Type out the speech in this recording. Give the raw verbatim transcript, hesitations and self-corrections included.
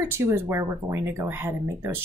Two is where we're going to go ahead and make those